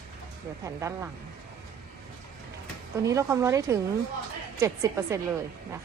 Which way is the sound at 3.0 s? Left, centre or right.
Centre.